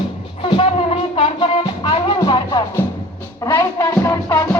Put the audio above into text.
Supernumerary Corporal Aryan Warkar, Right Marker.